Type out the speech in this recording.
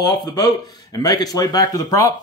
Off the boat and make its way back to the prop.